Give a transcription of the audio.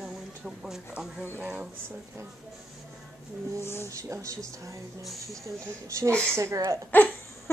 Going to work on her mouse, okay. And then she's tired now. She's gonna take it. She needs a cigarette.